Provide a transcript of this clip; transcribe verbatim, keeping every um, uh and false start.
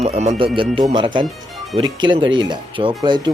മന്ദ ഗന്ധവും മറക്കാൻ ഒരിക്കലും കഴിയില്ല. ചോക്ലേറ്റ്.